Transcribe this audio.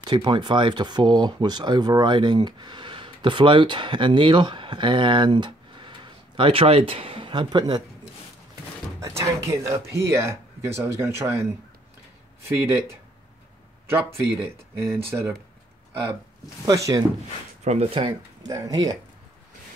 2.5 to 4 was overriding the float and needle, and I'm putting a tank in up here because I was going to try and feed it, drop feed it instead of pushing from the tank down here.